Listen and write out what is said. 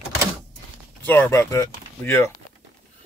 Sorry about that. But yeah.